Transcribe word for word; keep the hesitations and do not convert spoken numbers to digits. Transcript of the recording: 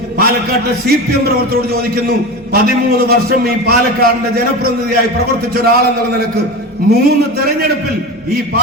പാലക്കാട്ടെ C P M പ്രവർത്തകരോട് ചോദിക്കുന്നു, പതിമൂന്ന് വർഷം ഈ പാലക്കാടിന്റെ ജനപ്രതിനിധിയായി പ്രവർത്തിച്ച ഒരാളെന്നുള്ള നിലക്ക് മൂന്ന് തെരഞ്ഞെടുപ്പിൽ ഈ.